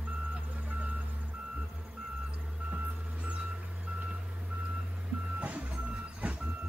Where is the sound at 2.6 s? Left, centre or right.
Right.